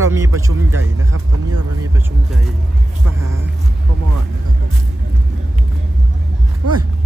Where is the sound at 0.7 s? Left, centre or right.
Right.